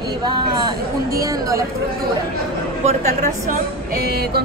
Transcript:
Iba hundiendo la estructura. Por tal razón,